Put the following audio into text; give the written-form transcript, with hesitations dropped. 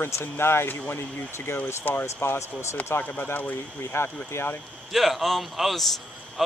And tonight he wanted you to go as far as possible. So talk about that. Were you happy with the outing? Yeah, I was.